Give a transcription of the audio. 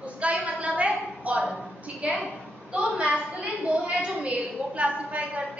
उसका ही मतलब है औरत, ठीक है। तो मैस्कुलिन वो है जो मेल को क्लासिफाई करते।